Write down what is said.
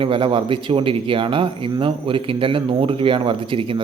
വില വർദ്ധിച്ചുകൊണ്ടിരിക്കുകയാണ്. ഇന്ന് ഒരു ക്വിന്റലിന് 100 രൂപയാണ് വർദ്ധിച്ചിരിക്കുന്നത്.